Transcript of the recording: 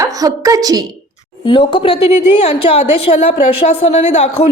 हक्काची. लोकप्रतिनिधी यांच्या आदेशाला प्रशासनाने दाखवली.